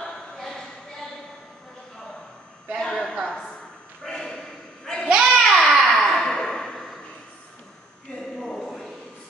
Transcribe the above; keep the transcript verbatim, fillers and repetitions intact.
Bad, bad, what you call it? Bad rear cross. Right here. Right here. Yeah! Good boy.